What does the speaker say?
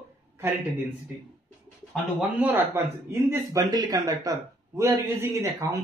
current density. And one more advance, in this bundle conductor we are using in a